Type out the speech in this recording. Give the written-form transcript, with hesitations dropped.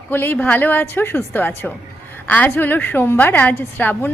সকলেই ভালো আছো, সুস্থ আছো। আজ হলো সোমবার, আজ শ্রাবণ।